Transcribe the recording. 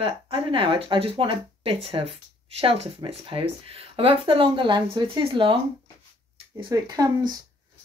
But I don't know, I just want a bit of shelter from it, I suppose. I went for the longer length, so it is long. So it comes